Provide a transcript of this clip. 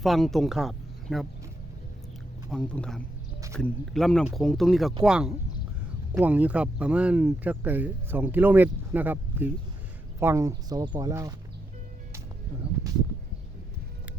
ฝั่งตรงข้ามนะครับ ฝั่งตรงข้ามขึ้นลำน้ำโขงตรงนี้ก็กว้าง กว้างอยู่ครับ ประมาณจักไอ้2 กิโลเมตรนะครับ ที่ ฝั่งสปปลาว นะครับ